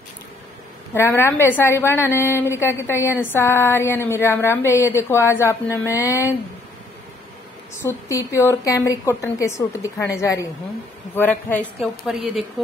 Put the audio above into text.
राम राम बे सारी बाणा ने, मेरी काकी ताइयां ने, सारियां ने मेरी राम राम बे। ये देखो, आज आपने मैं सूती pure cambric cotton के सूट दिखाने जा रही हूँ। वर्क है इसके ऊपर, ये देखो।